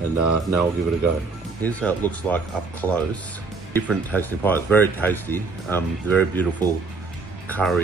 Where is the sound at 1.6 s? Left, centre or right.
Centre.